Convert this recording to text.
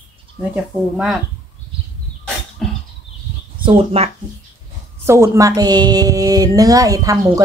เนื้อจะฟูมาก สูตรหมักเนื้อทำหมูกระ